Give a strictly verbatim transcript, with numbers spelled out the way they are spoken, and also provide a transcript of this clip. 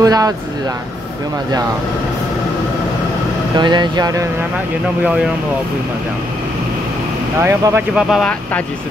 不到自然，不用嘛这样。等一下，下的他妈运动不要，运动不要，不用嘛这样。然后幺八八七八八八，打几十。